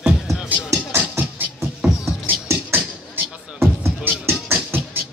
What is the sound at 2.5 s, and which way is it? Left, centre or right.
Music, right.